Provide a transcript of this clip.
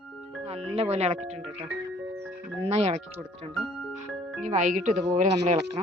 നല്ലപോലെ ഇളക്കിയിട്ടുണ്ട് കേട്ടോ. നന്നായി ഇളക്കി കൊടുത്തിട്ടുണ്ട്. ഇനി വൈകിട്ട് ഇതുപോലെ നമ്മൾ ഇളക്കണം.